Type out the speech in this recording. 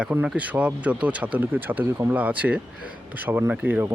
এখন নাকি সব যত ছাতকি কমলা আছে তো সবার নাকি এরকম।